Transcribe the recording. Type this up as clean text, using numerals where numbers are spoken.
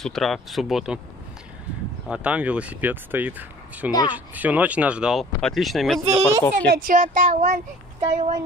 С утра в субботу. А там велосипед стоит всю ночь. Всю ночь нас ждал. Отличное место для парковки. Удивительно, что-то он, что его.